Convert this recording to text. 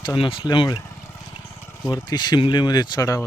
रस्ता नसल्यामुळे वरती शिमलेमध्ये चढावं.